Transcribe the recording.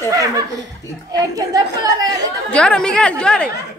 Es que no es por los regalitos. Llore, Miguel, llore.